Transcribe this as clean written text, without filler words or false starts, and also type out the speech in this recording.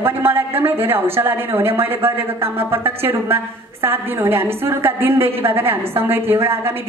पनि मलाई एकदमै धेरै हौसला दिनुहुने, मैले गरेको काममा प्रत्यक्ष रूपमा साथ दिनुहुने, हामी सुरुका दिनदेखिबाट नै हामी सँगै थियौँ र आगामी।